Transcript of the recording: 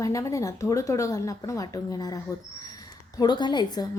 भांड्यामध्ये ना थोडं थोडं घालून आपण वाटून घेणार आहोत. थोडं घालायचं.